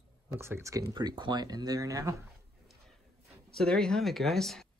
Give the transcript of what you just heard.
Looks like it's getting pretty quiet in there now. So there you have it, guys.